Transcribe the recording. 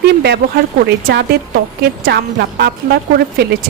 Cream ব্যবহার করে যাদের ত্বকের চামড়া পাতলা করে ফেলেছে।